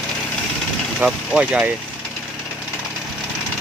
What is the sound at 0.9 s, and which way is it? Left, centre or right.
Speech, centre.